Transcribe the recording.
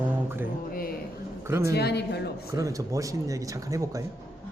그래요? 예. 그러면 제한이 별로 없어요. 그러면 저 머신 얘기 잠깐 해볼까요?